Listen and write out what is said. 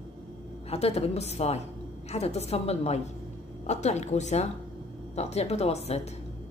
حطيتها بالمصفاي حتى تصفى من المي. بقطع الكوسة تقطيع متوسط.